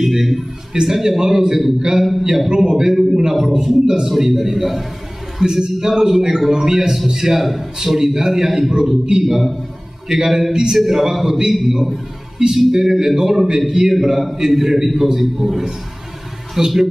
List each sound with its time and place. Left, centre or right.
0.0 s a man's voice: centre
5.4 s a man's voice: centre